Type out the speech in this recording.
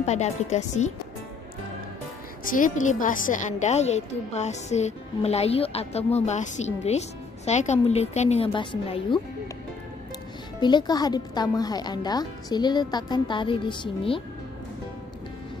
Pada aplikasi. Sila pilih bahasa anda, iaitu bahasa Melayu atau bahasa Inggeris. Saya akan mulakan dengan bahasa Melayu. Bilakah hari pertama haid anda? Sila letakkan tarikh di sini.